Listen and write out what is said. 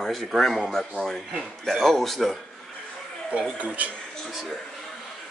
That's your grandma macaroni. That old stuff. Boom, we Gucci. Let me see that.